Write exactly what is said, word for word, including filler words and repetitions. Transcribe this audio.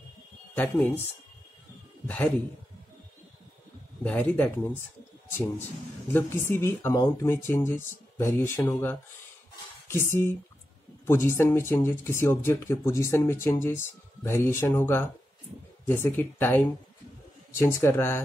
That means vary, vary that means change, मतलब किसी भी अमाउंट में चेंजेस वेरिएशन होगा, किसी पोजीशन में चेंजेस, किसी ऑब्जेक्ट के पोजीशन में चेंजेस वेरिएशन होगा। जैसे कि टाइम चेंज कर रहा है।